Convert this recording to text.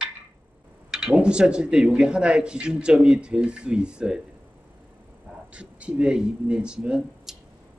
원쿠션 칠 때 요게 하나의 기준점이 될 수 있어야 돼요. 아, two tip에 2분의 1 치면.